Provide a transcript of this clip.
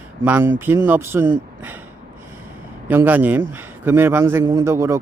망빈업순 영가님 금일 방생 공덕으로.